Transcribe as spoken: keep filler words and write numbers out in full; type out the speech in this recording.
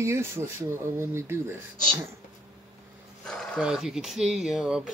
Useless when we do this. So as you can see, you know, I'm